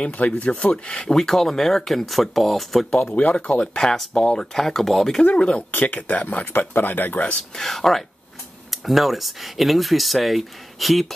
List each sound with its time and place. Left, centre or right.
0.0 s speech: left
0.9 s speech: centre
3.3 s speech: left
3.8 s speech: centre
5.2 s speech: left
5.7 s speech: left
7.5 s speech: centre